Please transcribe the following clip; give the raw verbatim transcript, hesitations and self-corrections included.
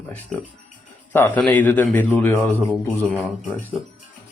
Arkadaşlar. Zaten eğriden belli oluyor arızalı olduğu zaman arkadaşlar.